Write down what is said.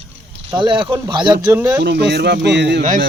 তাহলে এখন ভাজার জন্য কোনো মেয়ের বাপ মেয়ে।